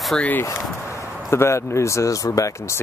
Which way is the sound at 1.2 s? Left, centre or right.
Left.